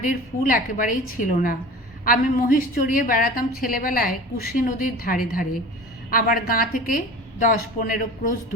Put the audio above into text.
ফুল একেবারেই ছিল না। আমি মহিষ চড়িয়ে বেড়াতাম ছেলেবেলায় কুশি নদীর ধারে ধারে, আমার গাঁ থেকে 10-15 ক্রোশ।